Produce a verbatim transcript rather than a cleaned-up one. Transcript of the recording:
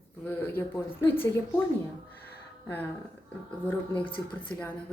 В Японії. Ну, і це Японія, е, виробник цих порцелянових.